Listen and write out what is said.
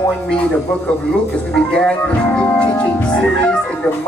Join me in the book of Luke as we began this new teaching series in the